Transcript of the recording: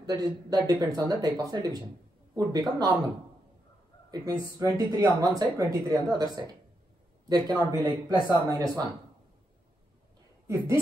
That depends on the type of cell division, would become normal. It means 23 on one side, 23 on the other side. There cannot be like plus or minus 1. If this